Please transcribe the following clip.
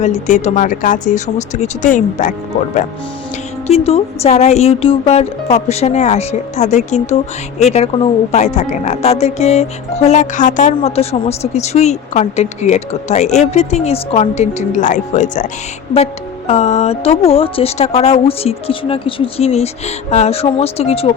ফ্যামিলিতে, তোমার কাজে, সমস্ত কিছুতে ইম্প্যাক্ট পড়বে। কিন্তু যারা ইউটিউবার প্রফেশনে আসে, তাদের কিন্তু এটার কোনো উপায় থাকে না। তাদেরকে খোলা খাতার মতো সমস্ত কিছুই কন্টেন্ট ক্রিয়েট করতে হয়। Everything is content in life হয়ে যায়। বাট তবুও চেষ্টা করা উচিত কিছু না কিছু জিনিস, সমস্ত কিছু।